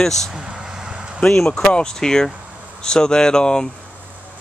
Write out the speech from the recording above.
This beam across here so that